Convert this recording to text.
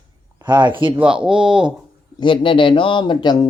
ถ้าคิดว่า โอ้ เฮ็ดแนวใดน้อ มันจั่ง